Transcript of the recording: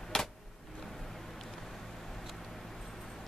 (no speech)